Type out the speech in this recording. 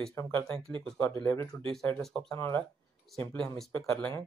इस पर हम करते हैं क्लिक। उसके बाद delivery to this address का ऑप्शन आ रहा है, सिंपली हम इस पर कर लेंगे।